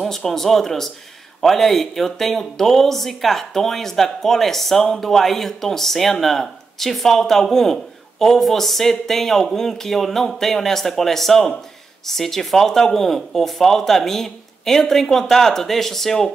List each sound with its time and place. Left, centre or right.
0.0 s speech: centre